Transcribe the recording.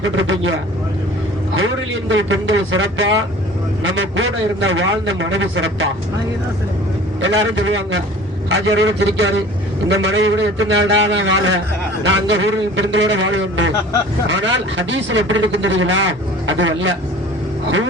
இருப்பீங்க. ஹூரில் பெண்கள் சிறப்பா, நம்ம கூட இருந்த வாழ்ந்த மனைவி சிறப்பா? எல்லாரும் சொல்லுவாங்க, ஹாஜியாரோட சிரிக்காரு, இந்த மனைவி கூட எத்தனை நாள்டா நான் வாழ, நான் அங்க ஊரில் பெண்களோட வாழ வேண்டும். ஆனால் ஹதீஸ்ல எப்படி இருக்கும் தெரியுங்களா? அது அல்ல.